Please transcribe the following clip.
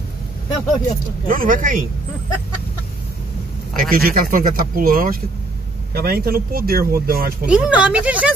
Não, não vai cair. É que o dia que ela falou que ela tá pulando, acho que ela vai entrar no poder rodão, acho. Em nome de Jesus.